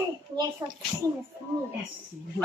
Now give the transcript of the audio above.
Jy sal sien is nie. Yes.